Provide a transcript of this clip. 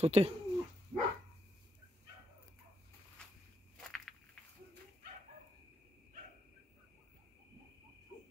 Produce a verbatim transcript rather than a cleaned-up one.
Du-te.